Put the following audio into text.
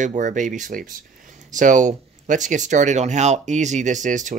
Where a baby sleeps. So let's get started on how easy this is to